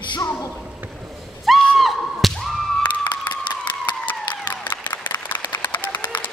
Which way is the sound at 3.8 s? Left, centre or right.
Left.